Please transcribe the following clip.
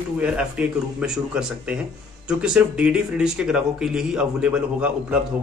To air FTA के रूप में शुरू कर सकते हैं, जो कि सिर्फ DD free dish के ग्राहकों के लिए ही अवेलेबल होगा, उपलब्ध होगा।